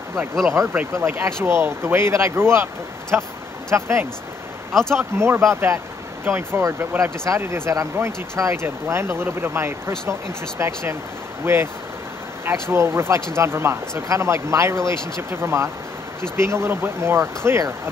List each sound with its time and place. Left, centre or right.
0.5 s speech: right
4.9 s speech: right